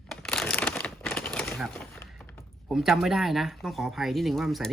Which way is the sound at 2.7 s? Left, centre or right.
Centre.